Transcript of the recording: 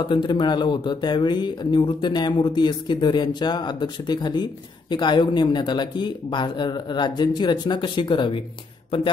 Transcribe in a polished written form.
स्वातंत्र्य मिळालं होतं त्यावेळी निवृत्त न्यायमूर्ती SK धर यांच्या अध्यक्षतेखाली एक आयोग नेमण्यात आला की राज्यांची रचना कशी करावी. पण त्या